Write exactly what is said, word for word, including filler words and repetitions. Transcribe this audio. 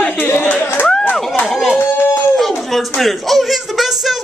Hold on, hold on. How was your experience? Oh, he's the best salesman.